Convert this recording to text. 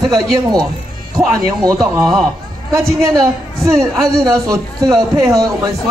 这个烟火跨年活动啊哈。那今天呢是阿日呢所这个配合我们所。